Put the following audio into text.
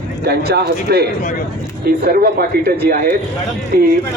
त्यांच्या हस्ते ही सर्व पाकिटं जी आहेत ती.